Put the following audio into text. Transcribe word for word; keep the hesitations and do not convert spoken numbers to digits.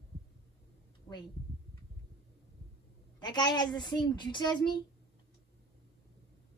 Wait. That guy has the same jutsu as me?